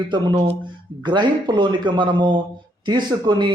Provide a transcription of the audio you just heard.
జీవితమును గ్రహింపులోనికి మనము తీసుకొని.